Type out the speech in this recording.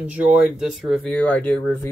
Enjoyed this review. I do review.